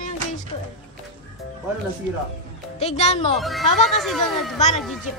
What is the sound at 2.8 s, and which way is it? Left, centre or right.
Speech, centre.